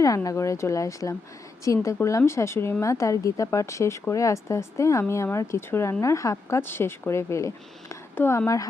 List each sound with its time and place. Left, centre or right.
0.3 s speech: left
8.1 s speech: left